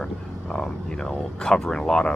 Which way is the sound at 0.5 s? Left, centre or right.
Centre.